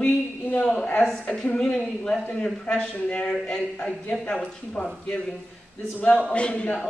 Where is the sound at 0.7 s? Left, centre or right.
Left.